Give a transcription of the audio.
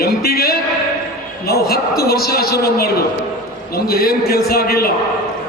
ಎಂಪಿಗೆ ನಾವು 10 ವರ್ಷ ಆಶೀರ್ವಾದ ಮಾಡಿದ್ವು, ನಮ್ದು ಏನು ಕೆಲಸ ಆಗಿಲ್ಲ.